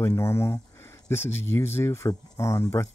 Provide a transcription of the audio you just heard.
Normal. This is Yuzu for on Breath.